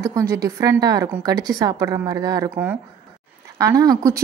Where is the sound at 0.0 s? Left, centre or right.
Centre.